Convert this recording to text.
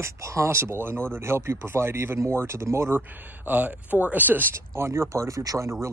If possible, in order to help you provide even more to the motor for assist on your part if you're trying to really